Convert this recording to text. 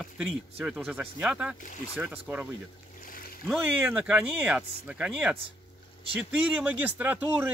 3. Все это уже заснято, и все это скоро выйдет. Ну и, наконец, наконец, 4 магистратуры.